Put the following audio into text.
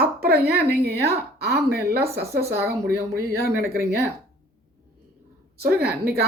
அப்புறம் ஏன் நீங்கள் ஏன் ஆன்லைனில் சக்ஸஸ் ஆக முடியும் ஏன் நினைக்கிறீங்க? சொல்லுங்கள். இன்றைக்கி.